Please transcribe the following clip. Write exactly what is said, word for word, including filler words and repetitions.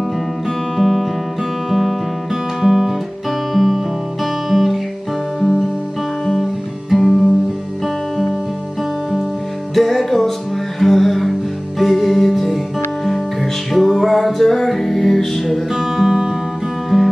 There goes my heart beating, 'cause you are the reason.